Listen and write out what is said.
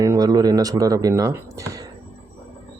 வள்ளுவர் என்ன சொல்கிறார் அப்படின்னா,